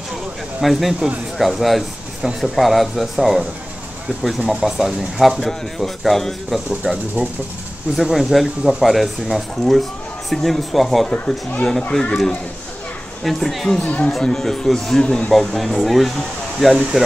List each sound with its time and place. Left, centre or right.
0.6 s speech: centre
4.5 s speech: centre
6.7 s speech: centre
11.9 s speech: centre
13.2 s speech: centre
13.8 s speech: left
14.2 s speech: centre
15.3 s speech: centre